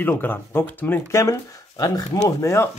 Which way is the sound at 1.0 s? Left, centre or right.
Left.